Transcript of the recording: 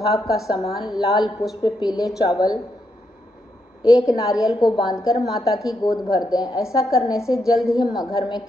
का सामान, लाल पुष्प, पीले चावल, एक नारियल को बांधकर माता की गोद भर दें। ऐसा करने से जल्द ही घर में।